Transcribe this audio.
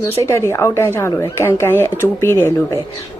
စိတ်ဓာတ်တွေအောက်တန်းကျလို့လေကံကံရဲ့အကျိုးပေးတယ်လို့ပဲ။